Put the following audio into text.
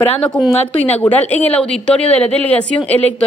Temprano con un acto inaugural en el auditorio de la Delegación Electoral.